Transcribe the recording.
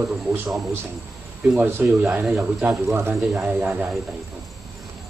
度冇鎖冇繩，邊個需要踩咧，又會揸住嗰個單車踩踩踩踩去第二度。